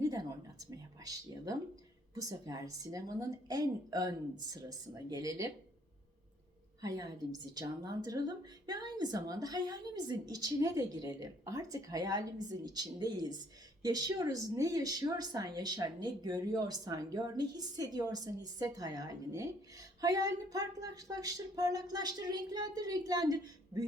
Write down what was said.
Yeniden oynatmaya başlayalım. Bu sefer sinemanın en ön sırasına gelelim. Hayalimizi canlandıralım ve aynı zamanda hayalimizin içine de girelim. Artık hayalimizin içindeyiz. Yaşıyoruz, ne yaşıyorsan yaşa, ne görüyorsan gör, ne hissediyorsan hisset hayalini. Hayalini parlaklaştır, parlaklaştır, renklendir, renklendir.